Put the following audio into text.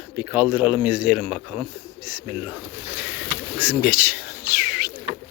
Bir kaldıralım, izleyelim bakalım. Bismillah. Kızım geç.